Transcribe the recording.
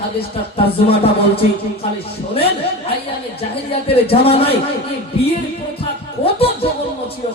হাদিসটার তরজমাটা বলছি, খালি শোনেন। আইয়ামে জাহেলিয়াতের জামানায় এই বিয়ের প্রথা কত জঘন্য ছিল।